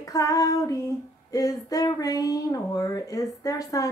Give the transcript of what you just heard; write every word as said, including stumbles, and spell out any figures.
Cloudy? Is there rain or is there sun?